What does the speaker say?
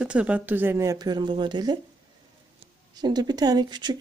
Tığ battı üzerine yapıyorum bu modeli. Şimdi bir tane küçük.